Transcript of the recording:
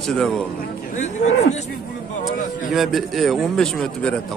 Ichida bo'ldi. 25 15 minutda beradi.